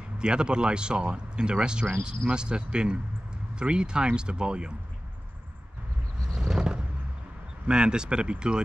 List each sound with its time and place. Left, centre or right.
0.2 s speech: right
6.3 s vehicle: centre
7.6 s speech: right